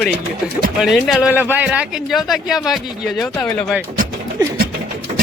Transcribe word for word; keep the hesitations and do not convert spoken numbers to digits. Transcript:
પડી ગયો. પણ હેન્ડલ ઓલા ભાઈ રાખીને જોતા ક્યાં ભાગી ગયો, જોતા ઓલા ભાઈ.